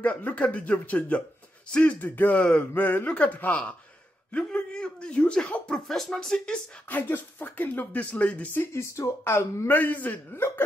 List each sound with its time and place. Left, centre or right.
0.0 s speech: left
5.9 s speech: centre
6.9 s speech: left
8.7 s speech: left
9.7 s speech: left